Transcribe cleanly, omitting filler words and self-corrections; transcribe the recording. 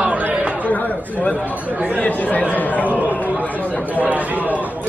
我们职业精神。